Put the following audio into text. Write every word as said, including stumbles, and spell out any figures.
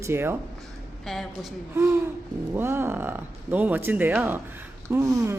예요? 백오십육. 우와, 너무 멋진데요. 음.